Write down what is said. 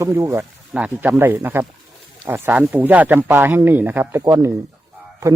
ชมอยู่ก็น่าที่จำได้นะครับ ศาลปู่ย่าจำปาแห่งนี้นะครับ แต่ก่อนนี่ เพิ่น